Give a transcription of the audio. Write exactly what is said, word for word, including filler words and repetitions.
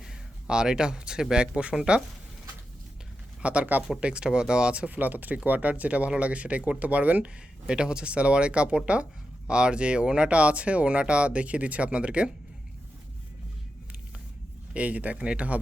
আর এটা হচ্ছে ব্যাক পোর্শনটা, হাতার কাপড়টা এক্সট্রা দেওয়া আছে, ফুল হাতা থ্রি কোয়ার্টার, যেটা ভালো লাগে সেটাই করতে পারবেন। এটা হচ্ছে সালোয়ারের কাপড়টা। আর যে ওড়নাটা আছে ওড়নাটা দেখিয়ে দিচ্ছি আপনাদেরকে। এই যে দেখেন, এটা হবে।